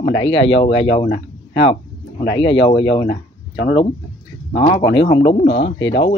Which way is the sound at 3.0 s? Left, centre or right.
Left.